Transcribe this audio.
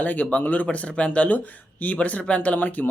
అలాగే బంగళూరు పరిసర ప్రాంతాలు, ఈ పరిసర ప్రాంతాలు మనకి.